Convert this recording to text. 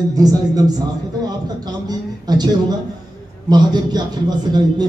दिशा एकदम साफ है, तो आपका काम भी अच्छे होगा। महादेव के आशीर्वाद से इतने।